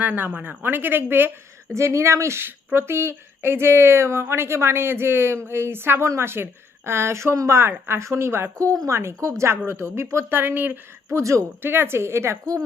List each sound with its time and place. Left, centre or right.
0.0 s speech: right
1.7 s speech: right
8.5 s speech: right
8.9 s speech: right
10.3 s speech: right
11.1 s speech: right
11.6 s speech: right